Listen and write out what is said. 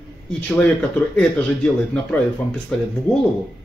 И человек, который это же делает, направив вам пистолет в голову,